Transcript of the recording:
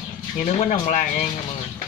Như nướng bánh bông lan nha mọi người.